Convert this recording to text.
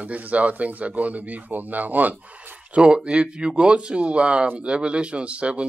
And this is how things are going to be from now on. So if you go to Revelation 7.